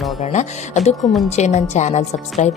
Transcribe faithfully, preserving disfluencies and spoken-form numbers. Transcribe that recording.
ನೋಡೋಣ. ಅದಕ್ಕೂ ಮುಂಚೆ ನನ್ನ ಚಾನಲ್ ಸಬ್ಸ್ಕ್ರೈಬ್.